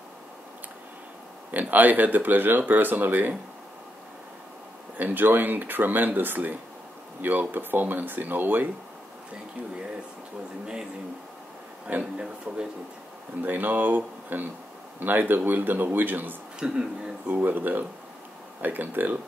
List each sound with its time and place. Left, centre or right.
1.5 s speech: right
4.9 s speech: right
12.0 s speech: centre
13.4 s speech: right
16.5 s speech: centre
17.3 s speech: right